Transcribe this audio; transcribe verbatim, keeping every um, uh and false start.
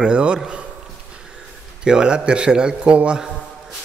Corredor que va a la tercera alcoba.